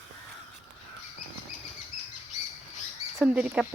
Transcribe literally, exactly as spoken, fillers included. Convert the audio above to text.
സുന്ദരിക്കപ്പ.